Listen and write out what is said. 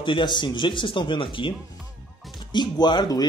Ele assim, do jeito que vocês estão vendo aqui, e guardo